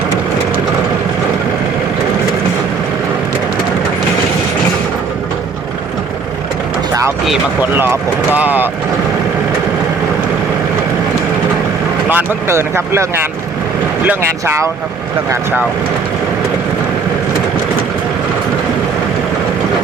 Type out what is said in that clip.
เช้าพี่มาขนล้อผมก็ นอนเพิ่งตื่นครับเลิกงานเช้าครับเลิกงานเช้า